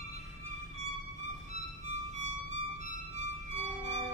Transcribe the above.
(no speech)